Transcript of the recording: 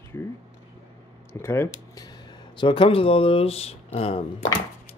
Okay, so it comes with all those.